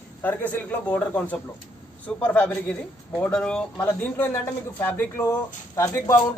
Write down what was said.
సర్కి silk లో border concept లో super fabric ఇది. బోర్డర్ మళ్ళీ దీంట్లో ఏంటంటే మీకు ఫ్యాబ్రిక్ బాగుంటుంది.